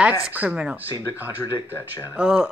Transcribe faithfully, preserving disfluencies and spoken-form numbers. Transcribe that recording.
That's criminal. Seem to contradict that, Shannon. Oh.